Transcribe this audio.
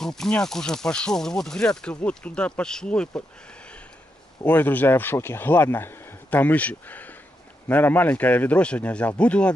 Крупняк уже пошел, и вот грядка вот туда пошло. Ой, друзья, я в шоке. Ладно, там еще, наверное, маленькое я ведро сегодня взял. Буду.